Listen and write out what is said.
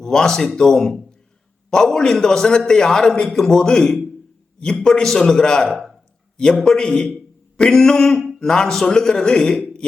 வாசித்தோம். பவுல் இந்த வசனத்தை ஆரம்பிக்கும் போது இப்படி சொல்லுகிறார். எப்படி? பின்னும் நான் சொல்லுகிறது.